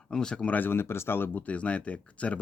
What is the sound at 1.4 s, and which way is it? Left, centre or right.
Speech, left.